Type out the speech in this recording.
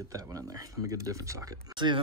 Get that one in there. Let me get a different socket. See if it